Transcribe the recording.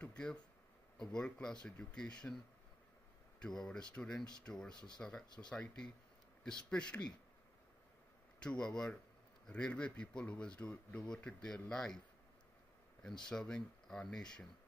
To give a world-class education to our students, to our society, especially to our railway people who has devoted their life in serving our nation.